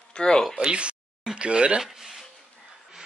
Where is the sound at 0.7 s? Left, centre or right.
Right.